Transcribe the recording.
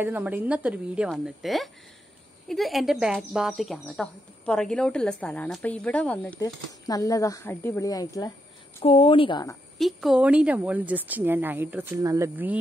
നമ്മുടെ ഇന്നത്തെ ഒരു വീഡിയോ വന്നിട്ട് ഇത് എന്റെ ബാക്ക് ഭാഗത്തേക്കാണ് കേട്ടോ, പുറകിലോട്ടുള്ള സ്ഥലമാണ്. അപ്പോൾ ഇവിടെ വന്നിട്ട് നല്ലതാ അടിപൊളിയായിട്ടുള്ള കോണി കാണാം. ഈ കോണീന്റെ മുകളിൽ ജസ്റ്റ് ഞാൻ നൈറ്റ് ഡ്രസ്സിൽ നല്ല